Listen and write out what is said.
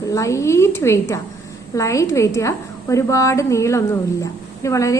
Light വെയിറ്റാ, ഒരുപാട് നീളമൊന്നുമില്ല. ഇത് വളരെ.